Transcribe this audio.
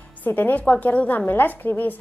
Si tenéis cualquier duda me la escribís.